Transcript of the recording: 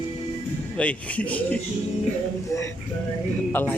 เฮ้ย อะไร